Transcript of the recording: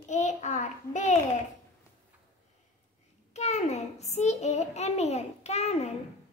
A R, bear. Camel, C A M E L, camel.